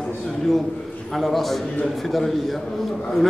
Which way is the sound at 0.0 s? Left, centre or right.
Centre.